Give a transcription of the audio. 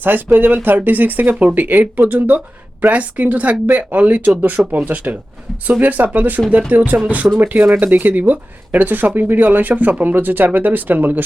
Size পেয়ে যাবেন 36 থেকে 48 পর্যন্ত। প্রাইস কিন্তু থাকবে অনলি 1450 টাকা। সো ভিউয়ার্স, আপনাদের সুবিধার্থে হচ্ছে আমাদের শোরুমের ঠিকানাটা দেখিয়ে দিব। এটা হচ্ছে shopping BD online shop, shop number হচ্ছে 4/13, ইস্টার্ন মল্লিকা।